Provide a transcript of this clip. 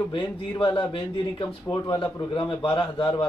बेनज़ीर वाला, Benazir income support वाला programme है 12,000 वाला।